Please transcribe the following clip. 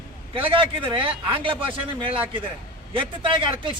ಕೆಳಗೆ ಹಾಕಿದರೆ, ಆಂಗ್ಲ ಭಾಷೆನ ಮೇಲೆ ಹಾಕಿದ್ದಾರೆ. ಎತ್ತ ತಾಯಿಗೆ ಅರ್ಕಲ್.